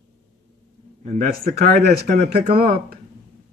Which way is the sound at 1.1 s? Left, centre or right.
Right.